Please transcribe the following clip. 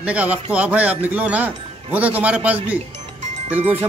का वक्त तो अब है, अब निकलो ना, वो तो तुम्हारे पास भी। तेलुगु।